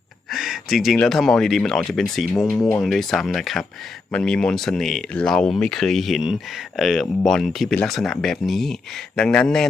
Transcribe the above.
จริงๆ แล้วถ้ามองดีๆ มันออกจะเป็นสีม่วงๆด้วยซ้ำนะครับ มันมีมนต์เสน่ห์เราไม่เคยเห็น บอนที่เป็นลักษณะแบบนี้ ดังนั้นแน่